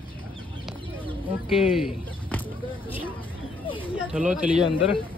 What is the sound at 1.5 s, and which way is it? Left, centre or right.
Speech, centre.